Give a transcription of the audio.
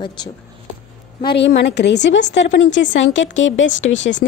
వచ్చు. మరి మన క్రేజీ బస్ తరపు నుంచి సంకేత్కి బెస్ట్ విషెస్ని.